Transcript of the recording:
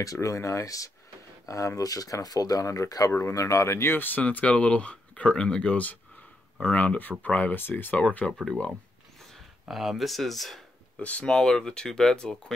Makes it really nice. Those just kind of fold down under a cupboard when they're not in use, and it's got a little curtain that goes around it for privacy, so that works out pretty well. This is the smaller of the two beds, a little queen.